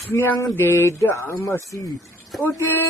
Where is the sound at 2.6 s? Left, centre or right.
Left.